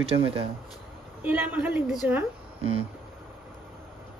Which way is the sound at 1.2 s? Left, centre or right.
Centre.